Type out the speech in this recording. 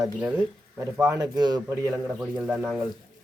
மற்ற பானுக்கு படியல் எங்கட படியல் தான் நாங்கள்.